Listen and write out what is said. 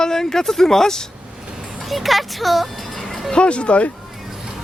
Lenka, co ty masz? Pikachu. Chodź tutaj.